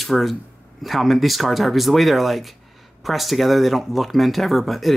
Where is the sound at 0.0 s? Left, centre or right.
Centre.